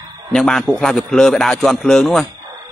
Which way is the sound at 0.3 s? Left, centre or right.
Centre.